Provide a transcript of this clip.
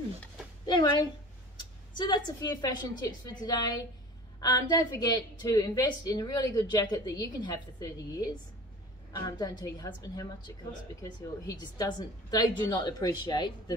Anyway, so that's a few fashion tips for today. Don't forget to invest in a really good jacket that you can have for 30 years. Don't tell your husband how much it costs because he just doesn't, they do not appreciate the